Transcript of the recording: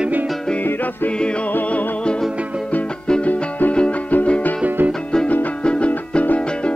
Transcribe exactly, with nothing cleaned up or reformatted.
Mi inspiración.